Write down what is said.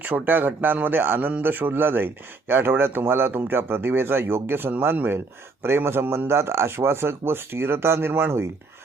छोट्या घटनांमध्ये आनंद शोधला जाईल. या आठवड्यात तुम्हाला तुमच्या प्रतिभेचा योग्य सन्मान मिळेल. प्रेमसंबंधात आश्वासक व स्थिरता निर्माण होईल.